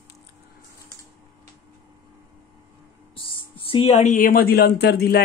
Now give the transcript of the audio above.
C आणि ए मधील अंतर दिलं.